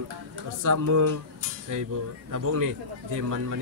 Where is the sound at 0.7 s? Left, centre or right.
Right.